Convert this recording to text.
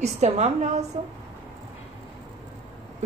İstemem lazım.